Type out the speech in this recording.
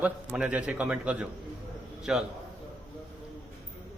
મને જે છે કમેન્ટ કરજો. ચાલો.